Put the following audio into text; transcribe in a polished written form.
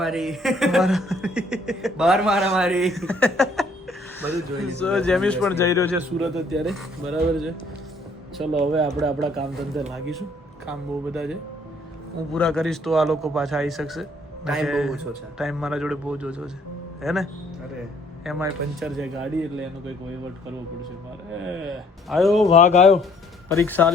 મારી બહાર મારામારી, બધું જોઈ લીધું. સો જેમિસ પણ જઈ રહ્યો છે સુરત અત્યારે, બરાબર છે. ચલો, હવે આપણે આપણા કામ ધંધે લાગીશું. કામ બહુ બધા છે, હું પૂરા કરીશ તો આ લોકો પાછા આવી શકશે. ટાઈમ બહુ ઓછો છે. ટાઈમ મારા જોડે બહુ જ ઓછો છે, હે ને? અરે. એમાંય પંચર છે ગાડી, એટલે એનો કંઈક વહીવટ કરવો પડશે મારે. આયો વાઘ આયો પરીક્ષા.